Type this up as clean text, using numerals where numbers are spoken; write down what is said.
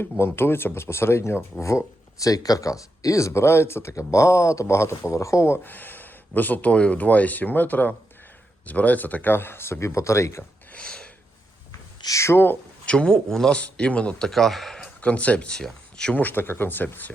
Монтується безпосередньо в цей каркас. І збирається така багато-багатоповерхова, висотою 2,7 метра. Збирається така собі батарейка. Чому у нас іменно така концепція? Чому ж така концепція?